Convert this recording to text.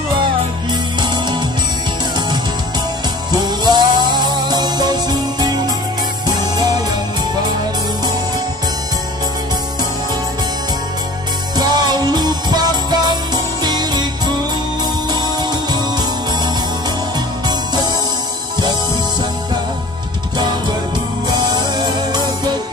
Lagi. Telah kau sunting bunga yang baru, kau lupakan diriku. Tak kusangka kau berbuat.